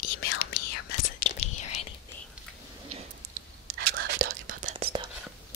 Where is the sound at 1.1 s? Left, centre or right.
Left.